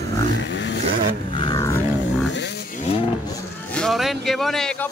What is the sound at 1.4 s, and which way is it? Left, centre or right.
Roaring cats, centre.